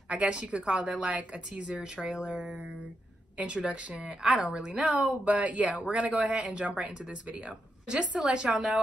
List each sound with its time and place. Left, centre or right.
0.1 s speech: right
2.0 s speech: centre
3.3 s speech: right